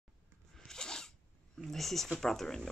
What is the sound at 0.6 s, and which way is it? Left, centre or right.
Zipper, centre.